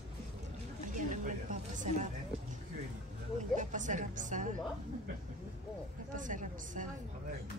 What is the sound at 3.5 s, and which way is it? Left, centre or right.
Speech, centre.